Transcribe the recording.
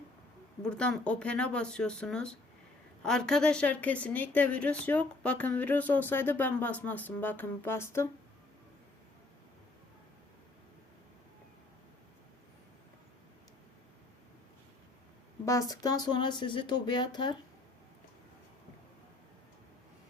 Buradan Open'a basıyorsunuz. Arkadaşlar kesinlikle virüs yok. Bakın virüs olsaydı ben basmazdım. Bakın bastım. Bastıktan sonra sizi Tobi'ye atar.